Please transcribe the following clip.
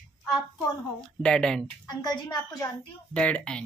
आप कौन हो? Dead end. Uncle जी, मैं आपको जानती हूँ। Dead end.